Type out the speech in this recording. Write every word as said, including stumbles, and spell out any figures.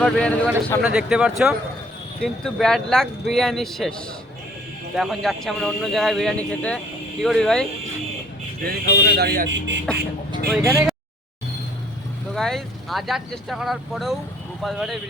বিরিয়ানি দোকানের সামনে দেখতে পাচ্ছ, কিন্তু ব্যাড লাক, বিরিয়ানি শেষ। তো এখন যাচ্ছি আমরা অন্য জায়গায় বিরিয়ানি খেতে। কি করবি ভাই? বিরিয়ানি খাবো, দাঁড়িয়ে আছি। তো এখানে। তো গাইজ, হাজার চেষ্টা করার পরেও গোপাল ভাঁড়ের।